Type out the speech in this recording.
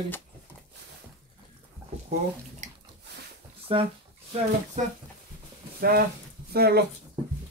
코코, 싸, 싸, 일로, 싸, 싸, 싸, 일로.